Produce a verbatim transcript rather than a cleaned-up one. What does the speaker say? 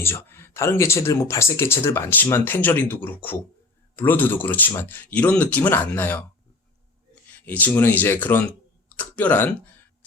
다른 개체들 뭐 발색 개체들 많지만 tangerine도 그렇고 blood도 그렇지만 이런 느낌은 안 나요. 이 친구는 이제 그런 특별한.